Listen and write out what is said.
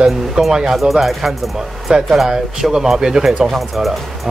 等供完牙之后再来看怎么再来修个毛边就可以装上车了。